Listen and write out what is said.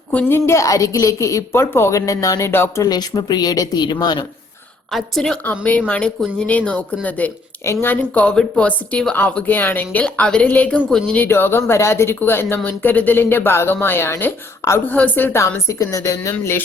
കുഞ്ഞിന്റെ അരികിലേക്ക് ഇപ്പോൾ പോകണ്ടെന്നാണ് ഡോക്ടർ ലക്ഷ്മിപ്രിയയുടെ തീരുമാനം. അച്ഛനും അമ്മയുമാണ് കുഞ്ഞിനെ നോക്കുന്നത്. എങ്ങാനും കോവിഡ് പോസിറ്റീവ് ആവുകയാണെങ്കിൽ അവരിലേക്കും കുഞ്ഞിന് രോഗം വരാതിരിക്കുക എന്ന മുൻകരുതലിന്റെ ഭാഗമായാണ് ഔട്ട് ഹൗസിൽ താമസിക്കുന്നതെന്നും.